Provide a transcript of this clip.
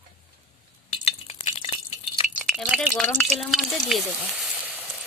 এবারে গরম তেলের মধ্যে দিয়ে দেব।